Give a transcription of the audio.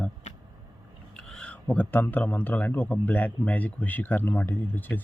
ఒక తంత్ర మంత్రం లాంటి ఒక బ్లాక్ మ్యాజిక్ వశీకరణ అన్నమాట. ఇది వచ్చేసి.